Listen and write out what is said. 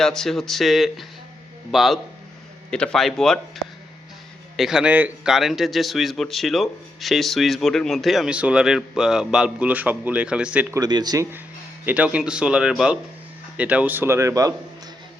আছে হচ্ছে বাল্ব, এটা 5 ওয়াট। এখানে কারেন্টের যে সুইচ বোর্ড ছিল সেই সুইচ বোর্ডের মধ্যে আমি সোলারের বাল্বগুলো সবগুলো এখানে সেট করে দিয়েছি। এটাও কিন্তু সোলারের বাল্ব, এটাও সোলারের বাল্ব।